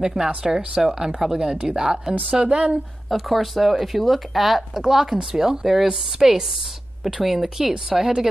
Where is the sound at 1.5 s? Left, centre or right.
Right.